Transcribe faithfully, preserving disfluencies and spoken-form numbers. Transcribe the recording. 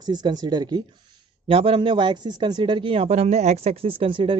Axis consider की, यहाँ पर हमने Y axis consider की, यहाँ पर हमने x axis consider.